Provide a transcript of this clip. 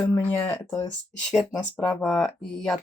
Mnie to jest świetna sprawa i ja